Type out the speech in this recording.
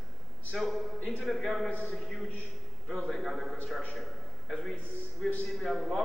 So internet governance is a huge building under construction. As we have seen, we have a lot.